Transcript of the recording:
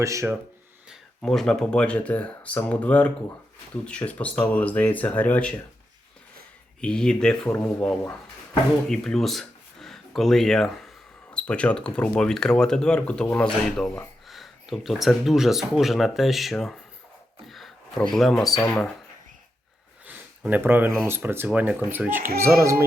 Що можна побачити саму дверку. Тут щось поставили, здається, гаряче. Її деформувало. Ну і плюс, коли я спочатку пробував відкривати дверку, то вона заїдала. Тобто це дуже схоже на те, що проблема саме в неправильному спрацюванні концовичків. Зараз ми